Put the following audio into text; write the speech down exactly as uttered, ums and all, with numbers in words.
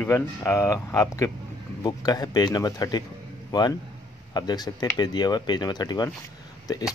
One आपके book का है page number thirty one, आप देख सकते हैं पेज दिया हुआ है page number thirty one. तो इस।